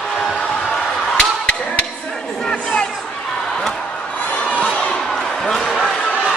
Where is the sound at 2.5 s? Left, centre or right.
Centre.